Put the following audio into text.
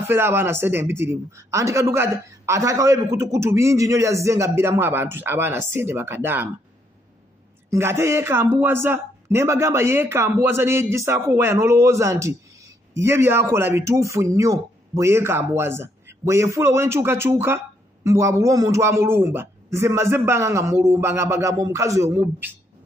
N'afera abaana ssente empitirivu. Anti Kaduka ataakawo ebikutukutu bingi nnyo byazze nga bbiramu abantu abaana ssente bakadaama, ng'ate yeekambuwaza. Ne mbagamba yeekambuwaza neyejjisaako waya n'olowooza nti ye byakola bituufu nnyo. Bwe yeekambuwaza, bwe yeefuula ow'enkyukakyuka, mbwabulwa omuntu amulumba. Nze mmaze ebbanga nga mulumba, nga mbagamba omukazi omubbi.